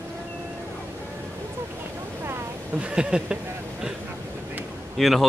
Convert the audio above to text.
It's okay, don't cry. You gonna hold